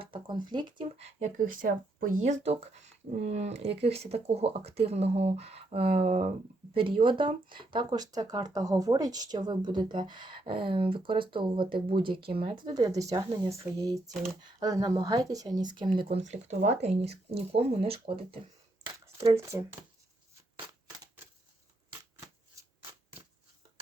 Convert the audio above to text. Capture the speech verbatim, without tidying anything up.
Конфліктів, якихось поїздок, якихось такого активного е, періоду. Також ця карта говорить, що ви будете е, використовувати будь-які методи для досягнення своєї цілі, але намагайтеся ні з ким не конфліктувати і нікому не шкодити. Стрільці.